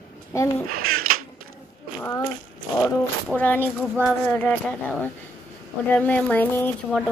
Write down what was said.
और वो पुरानी गुफा में रहता था, उधर मैं माइनिंग स्पॉट।